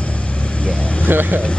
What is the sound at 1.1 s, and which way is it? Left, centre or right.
Speech, right.